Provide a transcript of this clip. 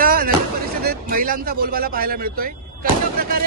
नगर परिषदेत महिलांचा बोलबाला पाहायला मिळतोय. कशा प्रकारे?